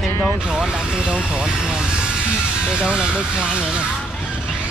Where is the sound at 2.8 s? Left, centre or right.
Right.